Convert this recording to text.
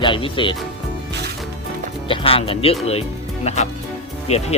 ไยวิเศษ จะห่างกันเยอะเลยนะครับ เปรียบเทียบ